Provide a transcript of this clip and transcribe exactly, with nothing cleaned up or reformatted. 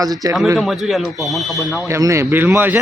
Check અમે તો મજૂરિયા લોકો, અમને ખબર ના હોય. એમને બિલમાં છે.